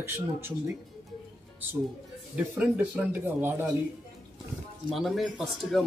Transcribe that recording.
Collection వచ్చింది. So different డిఫరెంట్గా వాడాలి, మనమే ఫస్ట్గా.